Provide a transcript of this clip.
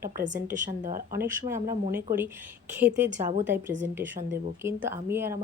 একটা প্রেজেন্টেশন দেওয়ার। অনেক সময় আমরা মনে করি খেতে যাব তাই প্রেজেন্টেশন দেবো, কিন্তু আমি আর আমার।